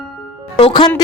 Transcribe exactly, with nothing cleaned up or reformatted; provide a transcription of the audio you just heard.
ওখান।